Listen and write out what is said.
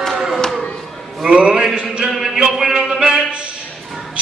Ladies and gentlemen, your winner of the match,